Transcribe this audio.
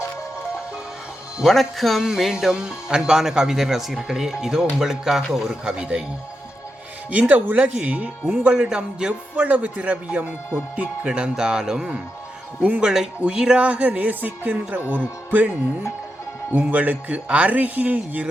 வணக்கம் மீண்டும் அன்பான கவிதை ரசிகர்களே, இதோ உங்களுக்காக ஒரு கவிதை. இந்த உலகில் உங்களிடம் எவ்வளவு திரவியம் கொட்டி கிடந்தாலும் உங்களை உயிராக நேசிக்கின்ற ஒரு பெண் உங்களுக்கு அருகில்.